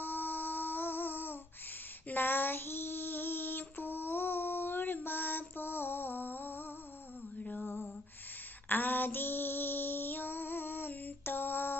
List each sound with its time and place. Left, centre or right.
0.0 s a sound: left
2.1 s female singing: left
7.3 s mantra: left
7.6 s lullaby: left
8.6 s female singing: left